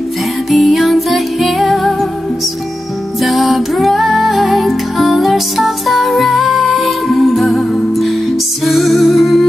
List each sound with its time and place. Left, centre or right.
0.5 s music: centre
3.2 s music: centre